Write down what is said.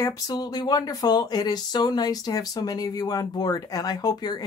Absolutely wonderful. It is so nice to have so many of you on board, and I hope you're